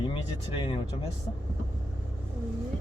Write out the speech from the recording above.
이미지 트레이닝을 좀 했어? 아니.